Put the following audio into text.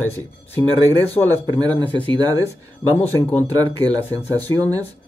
Decir, si me regreso a las primeras necesidades, vamos a encontrar que las sensaciones